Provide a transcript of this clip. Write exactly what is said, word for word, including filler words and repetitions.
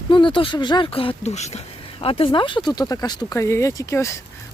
Ну, не то, щоб жарко, а душно. А ти знав, що тут така штука є? Я тільки ось.